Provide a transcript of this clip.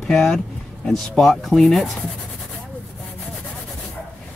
Pad and spot clean it.